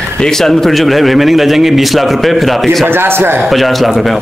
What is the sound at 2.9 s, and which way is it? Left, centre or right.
Speech, right.